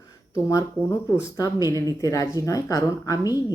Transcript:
তোমার কোনো প্রস্তাব মেনে নিতে রাজি নয়, কারণ আমি।